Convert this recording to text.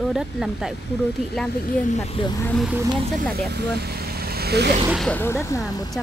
Lô đất nằm tại khu đô thị Lam Vĩnh Yên, mặt đường 24 m rất là đẹp luôn. Với diện tích của lô đất là